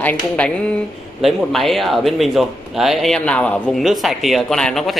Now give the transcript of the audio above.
Anh cũng đánh lấy một máy ở bên mình rồi. Đấy, anh em nào ở vùng nước sạch thì con này nó có thể.